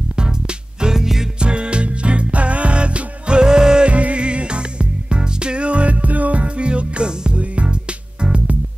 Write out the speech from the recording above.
Then you turned your eyes away. Still it don't feel complete.